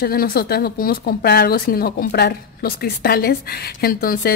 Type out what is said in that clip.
De nosotras no pudimos comprar algo sin no comprar los cristales. Entonces.